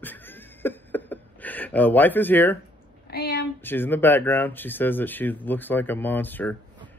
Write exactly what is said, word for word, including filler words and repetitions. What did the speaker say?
Uh, wife is here. I am. She's in the background. She says that she looks like a monster.